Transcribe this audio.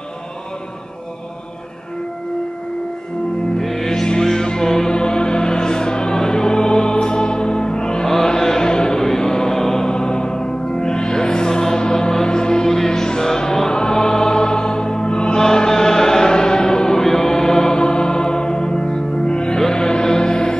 És újból nagyon, halleluja! Ezt a napot az Úristen adta, halleluja! Örvendezzünk.